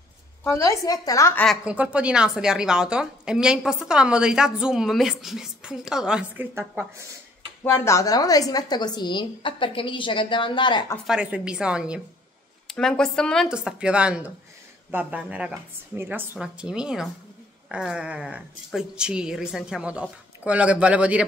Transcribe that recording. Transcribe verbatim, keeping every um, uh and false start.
Quando lei si mette là, ecco, un colpo di naso vi è arrivato e mi ha impostato la modalità zoom, mi è, mi è spuntato la scritta qua. Guardatela, quando lei si mette così è perché mi dice che deve andare a fare i suoi bisogni. Ma in questo momento sta piovendo. Va bene ragazzi, mi rilasso un attimino, eh, poi ci risentiamo dopo. Quello che volevo dire.